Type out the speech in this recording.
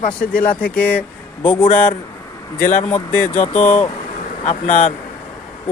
পাশে জেলা থেকে বগুড়ার জেলার মধ্যে যত আপনার।